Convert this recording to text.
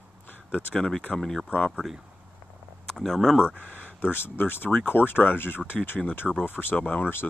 that's going to be coming to your property. Now remember, there's three core strategies we're teaching in the Turbo for Sale by Owner.